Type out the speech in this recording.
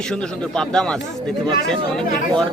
সুন্দর সুন্দর পাবদা মাছ দেখতে পাচ্ছেন অনেকদিন পর।